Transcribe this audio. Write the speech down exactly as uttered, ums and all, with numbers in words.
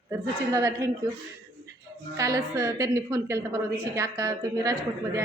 तर सचिन दादा, thank you. कालच अं, त्यांनी फोन केला होता परवा दिवशी की अक्का, तुम्ही राजकोटमध्ये.